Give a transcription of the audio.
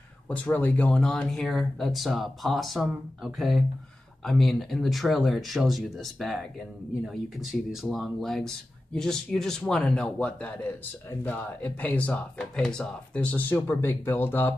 What's really going on here? That's possum, okay? I mean, in the trailer, it shows you this bag, and, you know, you can see these long legs. You just want to know what that is, and it pays off. It pays off. There's a super big build-up.